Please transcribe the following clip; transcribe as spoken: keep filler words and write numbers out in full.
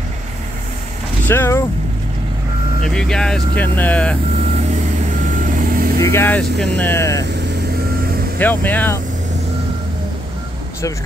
So, if you guys can, uh, if you guys can, uh, help me out, subscribe.